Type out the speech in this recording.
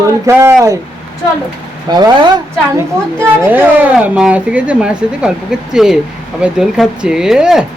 দোল খাই। চলো। বাবা। চান করতে হবে তো। হ্যাঁ, মা এসে গেছে, মায়ের সাথে গল্প করছে, আবার দোল খাচ্ছে।